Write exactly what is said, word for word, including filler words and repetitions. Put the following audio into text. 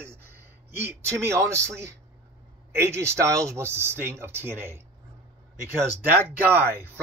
He, to me, honestly, A J Styles was the Sting of T N A. Because that guy from